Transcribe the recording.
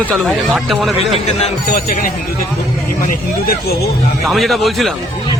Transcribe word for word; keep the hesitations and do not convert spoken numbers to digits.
চালু হয়ে যাবে আটটা মনে বেজে। তিনটে নাম দেখতে পাচ্ছি এখানে হিন্দুদের মানে হিন্দুদের প্রভু। আমি যেটা বলছিলাম।